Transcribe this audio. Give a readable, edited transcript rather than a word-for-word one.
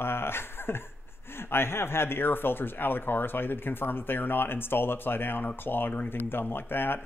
I have had the air filters out of the car, so I did confirm that they are not installed upside down or clogged or anything dumb like that.